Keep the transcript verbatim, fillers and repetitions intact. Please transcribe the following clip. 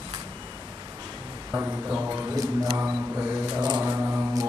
อิโตทินังเปตานัง